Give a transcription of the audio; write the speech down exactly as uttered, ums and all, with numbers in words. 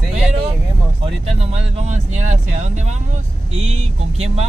Sí, ya que Pero lleguemos. ahorita nomás les vamos a enseñar hacia dónde vamos y con quién vamos.